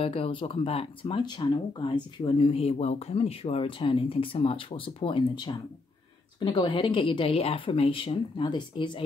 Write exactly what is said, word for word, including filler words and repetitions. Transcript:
Virgos, welcome back to my channel. Guys, if you are new here, welcome, and if you are returning, thanks so much for supporting the channel. So I'm going to go ahead and get your daily affirmation. Now this is a